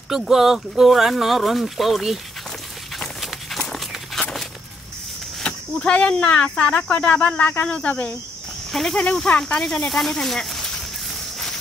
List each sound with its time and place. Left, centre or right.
0.1 s speech: centre
3.2 s walk: centre
5.4 s speech: centre
8.7 s speech: centre